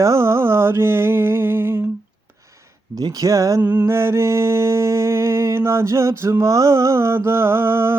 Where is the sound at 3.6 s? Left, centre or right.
Centre.